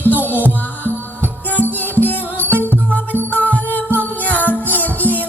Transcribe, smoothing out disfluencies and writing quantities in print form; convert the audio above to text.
ตัว อยากจีบหญิงเป็นตัวเป็นตนผมอยากจีบหญิง